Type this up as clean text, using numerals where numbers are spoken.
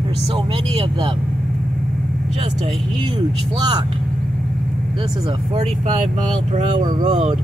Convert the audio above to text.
There's so many of them. Just a huge flock. This is a 45 mile per hour road.